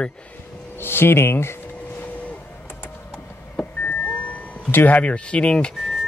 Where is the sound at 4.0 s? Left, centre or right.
Left.